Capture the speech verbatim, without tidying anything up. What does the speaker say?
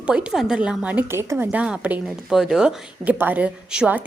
போயிட்டு வந்துடலாமான்னு கேட்க வந்தான் அப்படின்னு போது, இங்கே பாரு ஸ்வாதி.